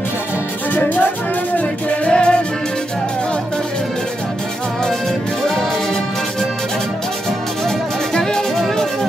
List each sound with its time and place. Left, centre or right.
0.7 s speech: left
1.6 s music: left
7.6 s music: centre